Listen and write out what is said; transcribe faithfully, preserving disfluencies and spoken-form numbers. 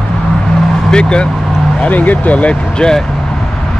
Pickup. I didn't get the electric jack.